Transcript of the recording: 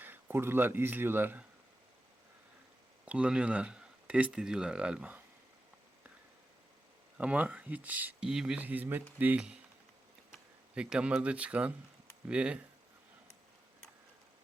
Kurdular, izliyorlar, kullanıyorlar, test ediyorlar galiba. Ama hiç iyi bir hizmet değil. Reklamlarda çıkan ve